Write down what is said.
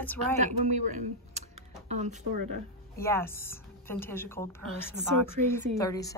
That's right. That when we were in Florida. Yes. Vintage gold purse in a box. So crazy.